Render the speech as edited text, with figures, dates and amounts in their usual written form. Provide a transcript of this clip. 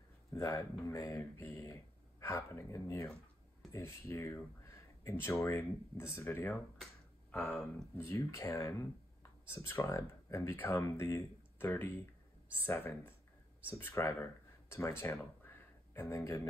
that may be happening in you. If you enjoyed this video, you can subscribe and become the 37th subscriber to my channel and then get